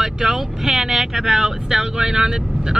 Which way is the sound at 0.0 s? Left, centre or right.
Centre.